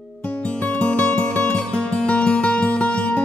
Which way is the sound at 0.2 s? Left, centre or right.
Left.